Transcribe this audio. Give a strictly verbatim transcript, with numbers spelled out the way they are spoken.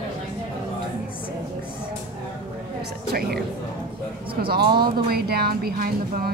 twenty-six. It's right here. This goes all the way down behind the bone.